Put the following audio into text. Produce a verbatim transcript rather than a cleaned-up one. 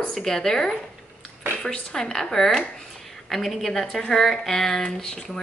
Together for the first time ever. I'm gonna give that to her and she can wear